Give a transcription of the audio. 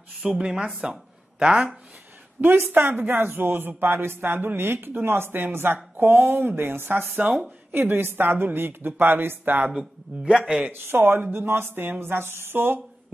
sublimação, tá? Do estado gasoso para o estado líquido, nós temos a condensação, e do estado líquido para o estado sólido, nós temos a